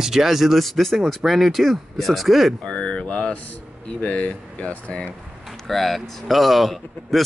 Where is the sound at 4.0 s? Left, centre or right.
Left.